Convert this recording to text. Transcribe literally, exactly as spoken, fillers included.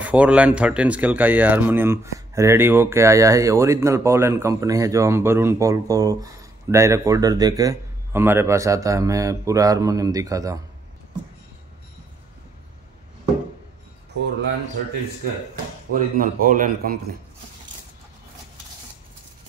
Four line thirteen scale का ये harmonium ready होके आया है। ये original Poland company है जो हम वरुण पॉल को डायरेक्ट ऑर्डर देके हमारे पास आता है। मैं पूरा हारमोनियम दिखाता हूँ। Four line thirteen scale original Poland company.